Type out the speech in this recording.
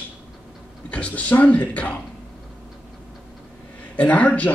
because the sun had come. And our job